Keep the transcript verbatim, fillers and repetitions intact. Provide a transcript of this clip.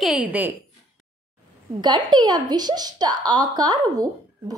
ಇದೆ. ಗಂಟೆಯ ವಿಶಿಷ್ಟ ಆಕಾರವು.